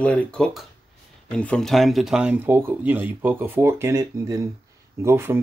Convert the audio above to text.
Let it cook, and from time to time poke, you poke a fork in it and then go from